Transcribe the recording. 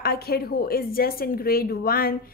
A kid who is just in grade 1.